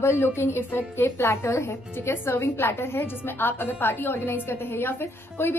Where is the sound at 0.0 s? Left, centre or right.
Left.